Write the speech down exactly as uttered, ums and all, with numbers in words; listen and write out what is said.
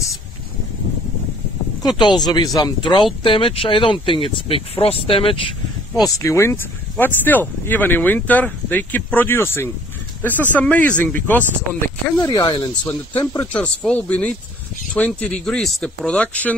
Could also be some drought damage. I don't think it's big frost damage, mostly wind, but still, even in winter, they keep producing. This is amazing because on the Canary Islands, when the temperatures fall beneath twenty degrees, the production